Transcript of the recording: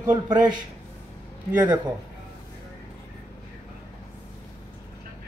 बिल्कुल फ्रेश। ये देखो।